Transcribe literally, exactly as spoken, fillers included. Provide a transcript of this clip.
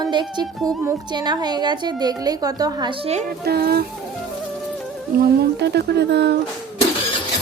দেখছি খুব মুখ চেনা হয়ে গেছে, দেখলেই কত হাসে। টাটা মাম্মাম, টাটা করে দাও।